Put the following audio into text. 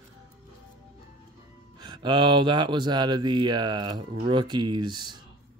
Oh, that was out of the rookies.